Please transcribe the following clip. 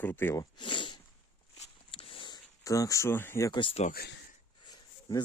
Крутило. Так що якось так. Не